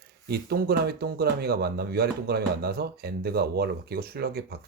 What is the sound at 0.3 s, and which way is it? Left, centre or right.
Speech, right.